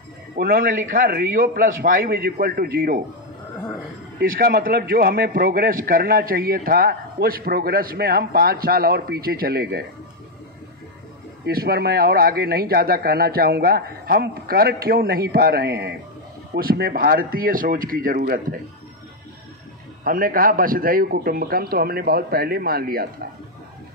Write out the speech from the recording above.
उन्होंने लिखा Rio plus 5 is equal to 0। इसका मतलब जो हमें प्रोग्रेस करना चाहिए था उस प्रोग्रेस में हम 5 साल और पीछे चले गए। इस पर मैं और आगे नहीं ज़्यादा कहना चाहूँगा। हम कर क्यों नहीं पा रहे हैं, उसमें भारतीय सोच की ज़रूरत है। हमने कहा वसुधैव कुटुंबकम तो हमने बहुत पहले मान लिया था।